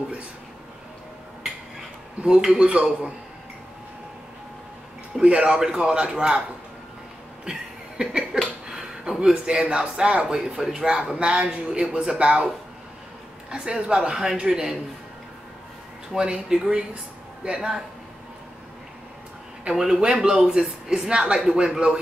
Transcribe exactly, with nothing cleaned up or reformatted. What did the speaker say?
Movies. Movie was over. We had already called our driver. And we were standing outside waiting for the driver. Mind you, it was about, I said it was about a hundred and twenty degrees that night. And when the wind blows, it's, it's not like the wind blows.